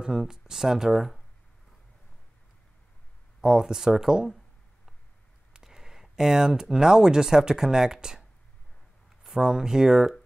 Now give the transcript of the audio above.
Center of the circle. And now we just have to connect from here.